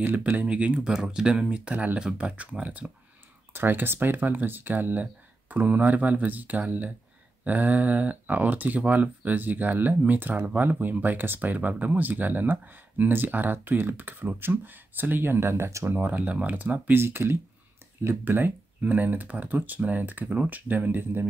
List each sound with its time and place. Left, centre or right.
0.0 s speech: right
3.5 s speech: right
16.0 s speech: right